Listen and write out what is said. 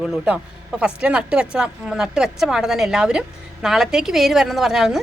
കേട്ടോ. അപ്പോൾ ഫസ്റ്റിൽ നട്ട് വെച്ച പാടെ തന്നെ എല്ലാവരും നാളത്തേക്ക് വേര് വരണമെന്ന് പറഞ്ഞാൽ.